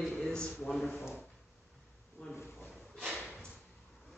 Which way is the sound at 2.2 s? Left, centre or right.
Left.